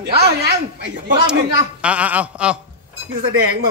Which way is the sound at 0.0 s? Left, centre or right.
Right.